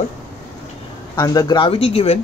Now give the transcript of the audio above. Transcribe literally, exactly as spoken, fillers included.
And the gravity given.